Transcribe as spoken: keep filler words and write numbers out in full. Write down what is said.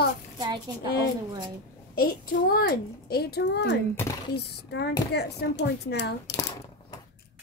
I think the only way. Eight to one. Eight to one. Mm. He's starting to get some points now.